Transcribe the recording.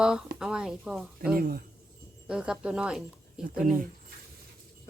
เอาไว้ให้พ่อ ตัวนี้บ่ เออ กับตัวน้อยนี่ อีกตัวหนึ่ง